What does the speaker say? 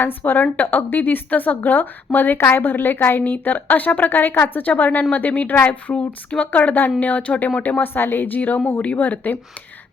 Transparent अगदी दिसतं सगळं, मध्ये काय भरले काय नाही. तर अशा प्रकारे काचेच्या बरण्यांमध्ये मी ड्रायफ्रूट्स किंवा कडधान्य, छोटे मोठे मसाले, जिरं, मोहरी भरते.